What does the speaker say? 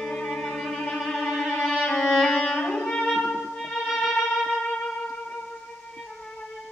(no speech)